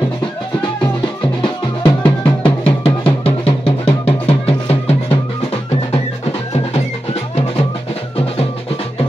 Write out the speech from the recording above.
(no speech)